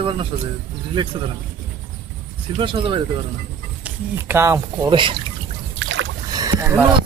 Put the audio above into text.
পারে না সহজে, রিল্যাক্সে ধরেন, সিলভার সহজে বাইরে পারে না। কি কাম করে।